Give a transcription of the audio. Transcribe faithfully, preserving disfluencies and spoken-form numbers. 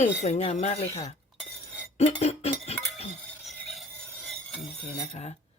สวยงามมากเลยค่ะ โอเคนะคะ